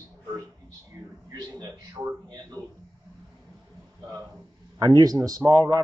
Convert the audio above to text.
The first piece, you're using that short-handled. I'm using the small rod.